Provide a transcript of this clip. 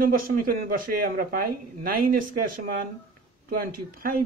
নম্বর সমীকরণের বসে আমরা পাই 9 স্কোয়ার সমান 25।